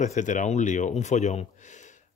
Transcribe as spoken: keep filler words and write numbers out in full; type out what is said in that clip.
Etcétera, un lío, un follón.